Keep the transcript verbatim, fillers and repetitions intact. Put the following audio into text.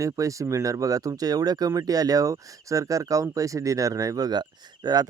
पैसे मिळणार. बघा, तुमच्या एवढ्या कमिटी आल्या हो, सरकार काहून पैसे देणार नाही बघा. तर आता.